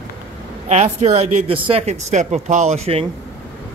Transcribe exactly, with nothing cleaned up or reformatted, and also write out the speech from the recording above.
After I did the second step of polishing,